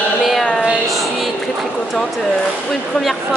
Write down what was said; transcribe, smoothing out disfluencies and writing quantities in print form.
Mais je suis très très contente pour une première fois.